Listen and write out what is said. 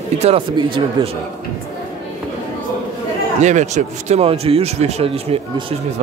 I teraz sobie idziemy wyżej. Nie wiem, czy w tym momencie już wyszliśmy z